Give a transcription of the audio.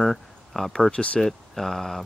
Purchased it.